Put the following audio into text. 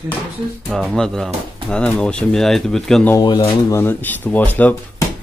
Rahmat, rahmat. Mana o'sha men aytib o'tgan novvoylarimiz mana ishni boshlab.